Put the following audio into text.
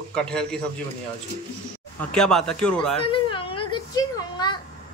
कटहल की सब्जी बनी आज। हाँ क्या बात है, क्यों रो रहा है? खाऊंगा, कच्ची खाऊंगा।